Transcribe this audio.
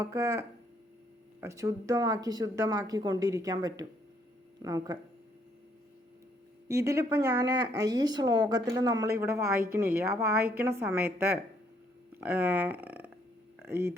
നമുക്ക് ശുദ്ധമാക്കി ശുദ്ധമാക്കി കൊണ്ടിരിക്കാൻ പറ്റും നമുക്ക്. ഇതിലിപ്പോൾ ഞാൻ ഈ ശ്ലോകത്തിൽ നമ്മളിവിടെ വായിക്കണില്ലേ, ആ വായിക്കണ സമയത്ത്.